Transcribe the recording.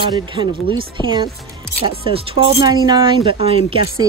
Kind of loose pants. That says $12.99, but I am guessing.